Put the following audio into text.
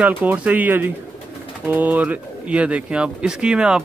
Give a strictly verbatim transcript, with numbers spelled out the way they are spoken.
सियालकोट से ही है जी। और ये देखें आप, इसकी मैं आप।